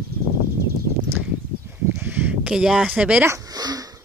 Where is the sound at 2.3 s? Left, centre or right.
Centre.